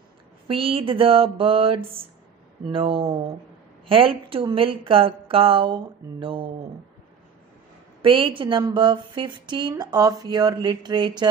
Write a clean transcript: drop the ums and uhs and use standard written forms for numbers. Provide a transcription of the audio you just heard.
Feed the birds? No. Help to milk a cow? No. Page number 15 of your literature.